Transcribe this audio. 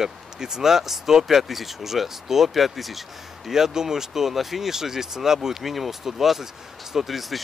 И цена 105 тысяч, уже 105 тысяч. Я думаю, что на финише здесь цена будет минимум 120-130 тысяч.